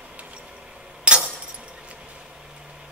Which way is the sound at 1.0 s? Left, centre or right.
Right.